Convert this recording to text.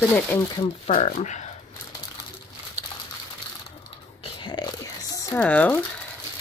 Open it and confirm. Okay, so.